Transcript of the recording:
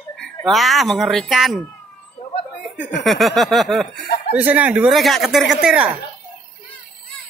Wah, mengerikan. Wis nang dhuwure gak ketir-ketir ah.